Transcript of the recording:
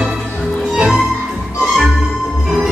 (no speech)